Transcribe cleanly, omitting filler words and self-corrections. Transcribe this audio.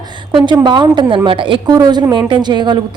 కొంచెం బాగుంటుంది అనమాట. ఎక్కువ రోజులు మెయింటైన్ చేయగలుగుతాం.